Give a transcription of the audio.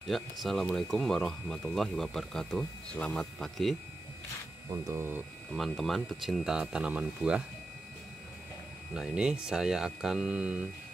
Ya, assalamualaikum warahmatullahi wabarakatuh. Selamat pagi untuk teman-teman pecinta tanaman buah. Nah, ini saya akan